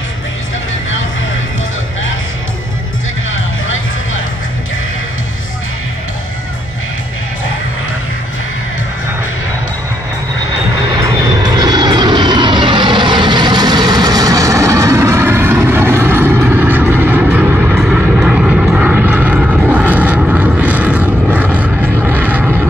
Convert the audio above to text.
He's coming in now for a photo pass. Take an aisle right to left.